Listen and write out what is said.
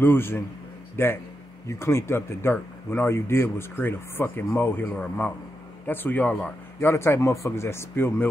Illusion that you cleaned up the dirt when all you did was create a fucking molehill or a mountain. That's who y'all are. Y'all the type of motherfuckers that spill milk.